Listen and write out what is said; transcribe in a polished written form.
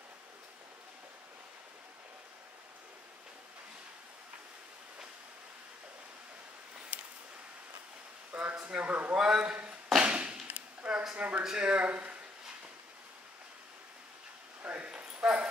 Box number 1, box number 2, three. But.